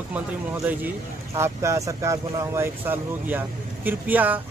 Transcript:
मुख्यमंत्री महोदय जी, आपका सरकार बना हुआ एक साल हो गया, कृपया।